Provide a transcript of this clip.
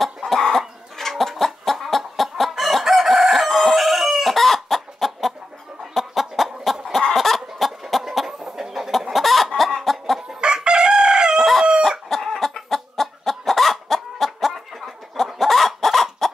(no speech)